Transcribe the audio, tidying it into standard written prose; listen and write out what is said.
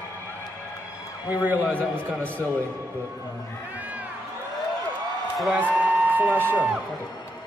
We realized that was kind of silly, but it's the last show. Fuck it.